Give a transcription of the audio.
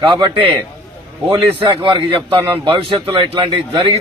కాబట్టి పోలీస్ శాఖ వారికి చెప్తాను, భవిష్యత్తులో ఇట్లాంటివి జరిగి.